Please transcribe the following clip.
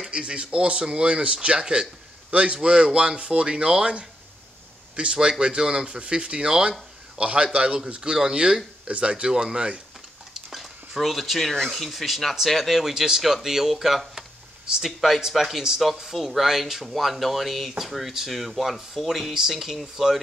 Is this awesome Loomis jacket. These were $149. This week we're doing them for $59. I hope they look as good on you as they do on me. For all the tuna and kingfish nuts out there, we just got the Orca stickbaits back in stock, full range from 190 through to 140, sinking, floating.